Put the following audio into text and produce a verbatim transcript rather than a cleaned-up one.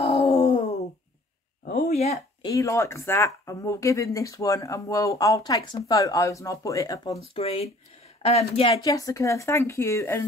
Oh, oh yeah, he likes that, and we'll give him this one, and we'll I'll take some photos and I'll put it up on screen. Um, yeah, Jessica, thank you, and.